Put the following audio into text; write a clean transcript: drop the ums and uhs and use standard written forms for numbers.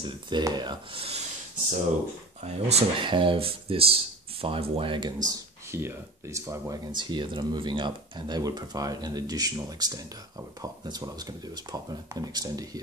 There. So I also have this 5 wagons here, these 5 wagons here that are moving up, and they would provide an additional extender. I would pop, that's what I was going to do, is pop an extender here.